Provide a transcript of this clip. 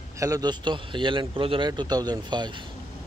Hello दोस्तों, ये land cruiser है 2005।